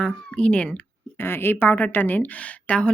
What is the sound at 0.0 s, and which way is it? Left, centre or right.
Speech, left.